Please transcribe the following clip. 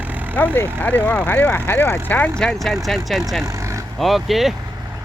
जाऊ दे. अरे वा, अरे वा, अरे वा, छान छान छान छान छान छान. ओके.